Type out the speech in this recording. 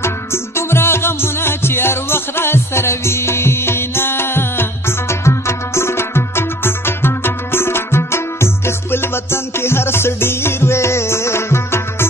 دومره غمونه چې هر وخت را سره وینه. که خپل وطن کې هر څه ډېر وي.